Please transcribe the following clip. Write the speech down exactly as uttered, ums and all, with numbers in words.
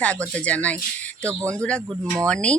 স্বাগত জানাই। তো বন্ধুরা, গুড মর্নিং।